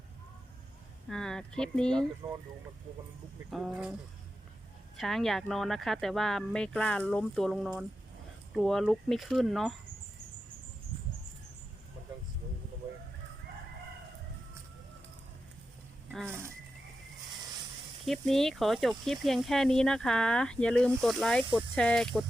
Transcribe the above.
คลิปนี้ อยากจะนอนดูมันกลัวมันลุกไม่ขึ้น อ๋อ ช้างอยากนอนนะคะ แต่ว่าไม่กล้าล้มตัวลงนอน กลัวลุกไม่ขึ้นเนาะ มันยังเสียวอยู่นะเว้ย คลิปนี้ขอจบคลิปเพียงแค่นี้นะคะ อย่าลืมกดไลค์ กดแชร์ กด